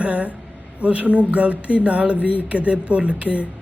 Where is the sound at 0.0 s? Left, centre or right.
Right.